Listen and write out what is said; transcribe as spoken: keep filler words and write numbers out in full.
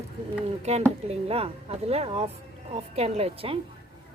Can இருக்கு இல்லைங்களா, அதில் ஆஃப் ஆஃப் கேனில் வச்சேன்.